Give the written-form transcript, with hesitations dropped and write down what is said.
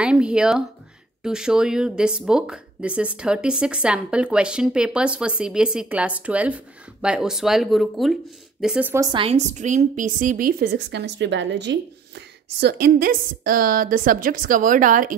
I'm here to show you this book. This is 36 sample question papers for CBSE class 12 by Oswaal Gurukul. This is for science stream PCB, physics, chemistry, biology. So in this, the subjects covered are